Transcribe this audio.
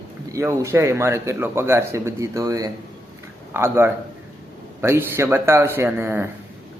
એવું છે. મારે કેટલો પગાર છે બધી તો હવે આગળ ભવિષ્ય બતાવશે અને.